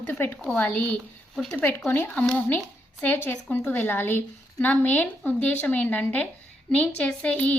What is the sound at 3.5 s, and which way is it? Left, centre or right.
A woman's voice, left.